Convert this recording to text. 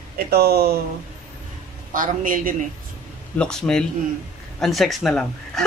Ito, parang male din eh. Looks male. Unsex na lang.